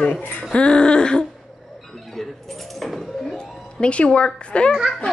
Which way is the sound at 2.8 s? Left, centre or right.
Centre.